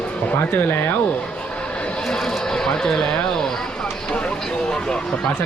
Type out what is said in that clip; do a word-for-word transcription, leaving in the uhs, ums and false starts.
ป๊าป๊าเจอแล้ว ป๊าป๊าเจอแล้ว ป๊าป๊าช